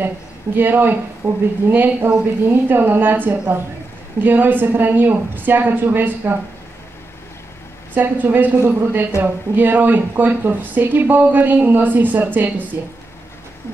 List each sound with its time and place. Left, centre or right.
0.6 s speech: right
7.9 s speech: right